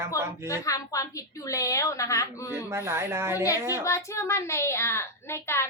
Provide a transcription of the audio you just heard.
คนกระทำความผิดอยู่แล้วนะคะ เห็นมาหลายราย คุณอย่า แล้ว คิดว่าเชื่อมั่นในการ